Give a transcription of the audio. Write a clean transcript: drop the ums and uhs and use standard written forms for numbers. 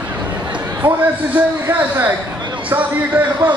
Voor de FCC Rijswijk staat hier tegen.